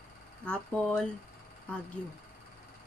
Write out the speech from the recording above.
Apple, Agyo.